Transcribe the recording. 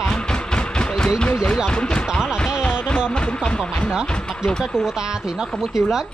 Thì vậy như vậy là cũng chứng tỏ là cái bơm nó cũng không còn mạnh nữa, mặc dù cái Kubota thì nó không có kêu lớn.